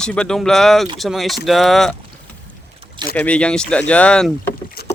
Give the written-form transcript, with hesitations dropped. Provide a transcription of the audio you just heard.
Si Badong Vlog sa mga isda. May kaibigang isda dyan.